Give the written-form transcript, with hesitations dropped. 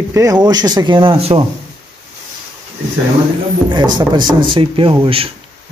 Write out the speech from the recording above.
Ipê roxo isso aqui, né, senhor? Isso aí é madeira boa. É, está parecendo esse ipê roxo.